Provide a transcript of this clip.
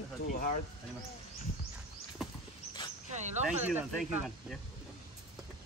Too hard. Thank you, thank you. Yeah.